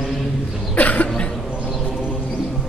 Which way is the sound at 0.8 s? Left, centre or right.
Left.